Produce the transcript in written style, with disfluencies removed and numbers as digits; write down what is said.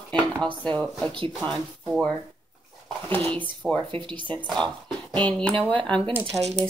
And also a coupon for these for 50 cents off. And you know what? I'm going to tell you this.